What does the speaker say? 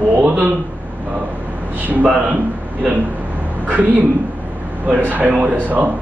모든 신발은 이런 크림을 사용을 해서.